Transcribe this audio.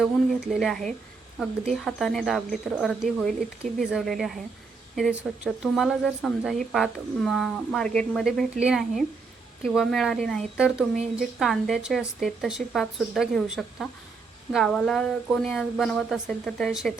भिजवून घेतलेले आहे. अगदी हाताने दाबली तर अर्धी होईल इतकी भिजवलेली आहे. इथे स्वच्छ. तुम्हाला जर समजा ही पात मार्केटमध्ये भेटली नाही किंवा मिळाली नाही तर तुम्ही जे कांद्याचे असते तशी पातसुद्धा घेऊ शकता. गावाला कोणी बनवत असेल तर त्या शेतात.